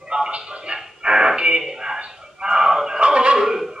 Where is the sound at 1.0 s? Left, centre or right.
Centre.